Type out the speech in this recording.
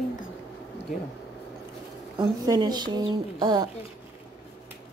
Get 'em. I'm finishing up.